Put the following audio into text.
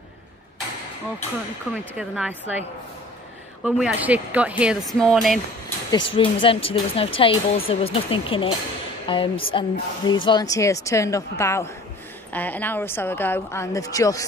All currently coming together nicely. When we actually got here this morning, this room was empty, there was no tables, there was nothing in it. And these volunteers turned up about an hour or so ago, and they've just